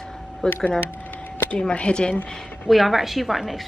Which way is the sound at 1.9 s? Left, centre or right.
Left.